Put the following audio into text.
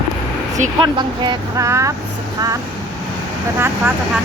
ซีคอนบางแคครับ สถานฟ้าสถาน